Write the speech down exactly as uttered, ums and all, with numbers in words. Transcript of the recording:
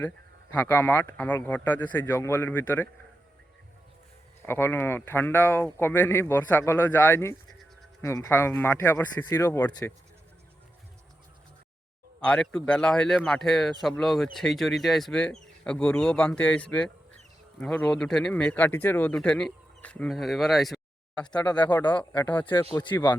ফাঁকা মাঠ, আমার ঘরটা হচ্ছে সেই জঙ্গলের ভিতরে। এখন ঠান্ডাও কমেনি, বর্ষাকালও যায়নি, মাঠে আবার শিশিরও পড়ছে। আর একটু বেলা হইলে মাঠে সব লোক ছেই চড়িতে আসবে, গরুও বাঁধতে আসবে। এখন রোদ উঠেনি, মেঘ কাটিছে, রোদ উঠেনি, এবারে আসবে। রাস্তাটা দেখো, এটা হচ্ছে কচি বাঁধ।